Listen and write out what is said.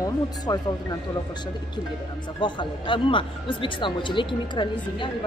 30% oldindan to'lov qilishadi, 2 yilga beramiz vohalarga, umuman O'zbekiston bo'yicha, lekin mikrolizingga.